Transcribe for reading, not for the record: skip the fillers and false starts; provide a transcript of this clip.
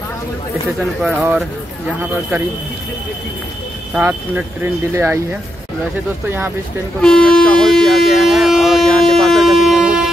Station पर और यहाँ पर करीब 7 minute train delay आई है। वैसे दोस्तों यहाँ पे इस ट्रेन को 2 मिनट का होल्ड दिया गया है और यहाँ डिपार्चर का सिग्नल हो।